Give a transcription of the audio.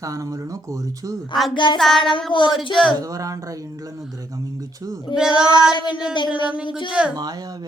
స్థానములను కోరుచు. అగ్రస్థానము కోరుచు. విధవరాండ్ర ఇండ్లను ద్రగమింగుచు. విధవరాండ్ర దిగమింగుచు. మాయా.